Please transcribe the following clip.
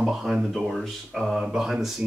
Behind the doors, behind the scenes.